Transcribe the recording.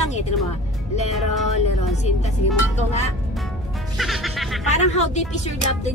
Lang eh, tinan mo. Lero, lero, sinta. Sige mo, ikaw nga. Parang How Deep Is Your Love din.